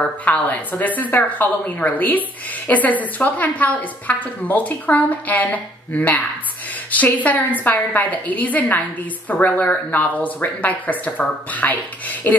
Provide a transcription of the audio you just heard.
Palette. So this is their Halloween release. It says this 12-pan palette is packed with multichrome and mattes. Shades that are inspired by the 80s and 90s thriller novels written by Christopher Pike. It